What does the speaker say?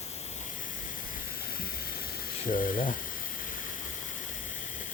Şöyle.